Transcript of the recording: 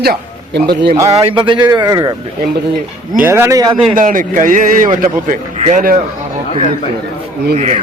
85. 55 എടുക്കാം. 85. ഏതാണ് അത്? എന്താണ് കൈ ഒറ്റപ്പുത്ത്? ഞാൻ.